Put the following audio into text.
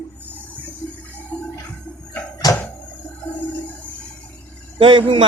ก็เองเพิ่งมา